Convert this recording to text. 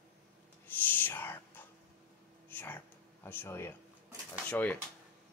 Sharp. Sharp. I'll show you. I'll show you.